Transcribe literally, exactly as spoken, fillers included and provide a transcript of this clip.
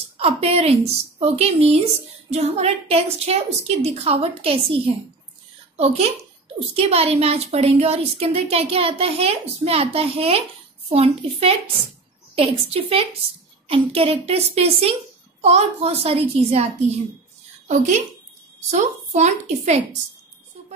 Appearance. Okay, means जो हमारा text है उसकी दिखावट कैसी है। ओके, तो उसके बारे में आज पढ़ेंगे। और इसके अंदर क्या क्या आता है, उसमें आता है font effects, text effects and character spacing और बहुत सारी चीजें आती हैं। Okay, so font effects.